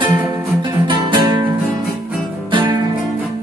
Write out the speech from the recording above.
(no speech)